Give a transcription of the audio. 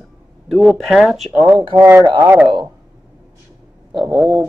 Dual patch on card auto of old